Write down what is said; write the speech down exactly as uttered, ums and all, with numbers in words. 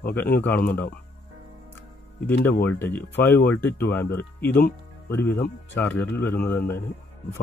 Okay, നിങ്ങൾ കാണുന്നുണ്ടാവും ഇതിന്റെ voltage five volt two ampere. ഇതും ഒരുവിധം ചാർജറിൽ വരുന്നത് തന്നെയാണ്.